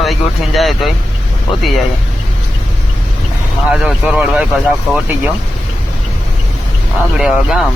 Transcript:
વાગે ઉઠીને જાય તોય પહોંચી જાય. આ જો ચોરવાડ બાયપાસ આખો વટી ગયો. આગળ હવે ગામ.